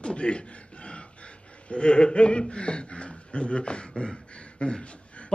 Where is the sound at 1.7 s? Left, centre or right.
Left.